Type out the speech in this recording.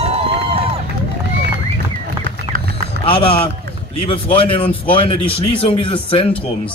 Aber, liebe Freundinnen und Freunde, die Schließung dieses Zentrums